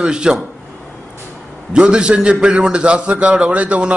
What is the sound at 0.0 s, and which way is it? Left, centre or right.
Speech, centre.